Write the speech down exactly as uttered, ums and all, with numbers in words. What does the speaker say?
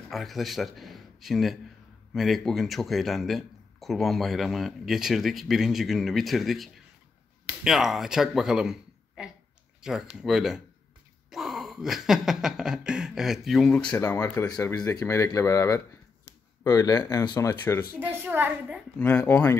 Arkadaşlar şimdi Melek bugün çok eğlendi. Kurban Bayramı geçirdik. Birinci gününü bitirdik. Ya çak bakalım. Evet. Çak böyle. Evet, yumruk selam arkadaşlar bizdeki Melek'le beraber. Böyle en son açıyoruz. Bir de şu var bir de. O hangi?